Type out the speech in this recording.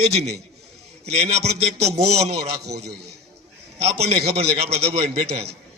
જ નહીં. એટલે એના પ્રત્યે એક તો મોહ ન રાખવો જોઈએ. આપણને ખબર છે કે આપણે દબાઈને બેઠા છે.